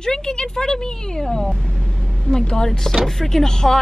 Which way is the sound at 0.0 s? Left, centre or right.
Left.